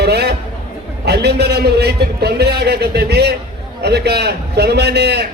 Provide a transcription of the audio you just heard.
ಅಲ್ಲಿಂದ ನಮಗೆ ರೈತರಿಗೆ ತೊಂದರೆ ಆಗಾಕತ್ತೈತಿ. ಅದಕ್ಕ ಸನ್ಮಾನ್ಯ.